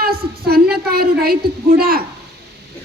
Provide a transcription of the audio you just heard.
సన్నకారు రైతుకు కూడా.